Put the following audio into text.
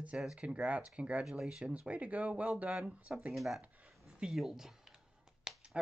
It says congrats, congratulations, way to go, well done, something in that field. All